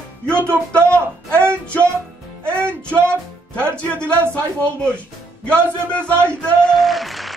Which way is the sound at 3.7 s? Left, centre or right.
Centre.